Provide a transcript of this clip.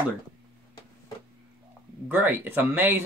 Great. It's amazing.